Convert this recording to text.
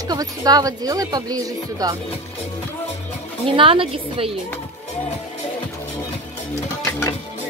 Вот сюда вот делай, поближе сюда. Не на ноги свои.